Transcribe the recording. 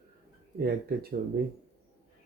এই একটা ছবি।